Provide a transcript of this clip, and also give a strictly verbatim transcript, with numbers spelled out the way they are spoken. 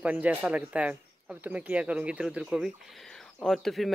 जैसा लगता है। अब तो मैं किया करूँगी इधर उधर को भी। और तो फिर।